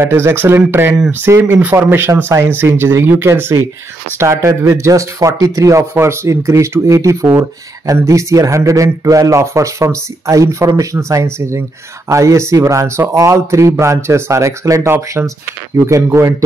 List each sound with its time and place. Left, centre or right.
0.0 s speech: right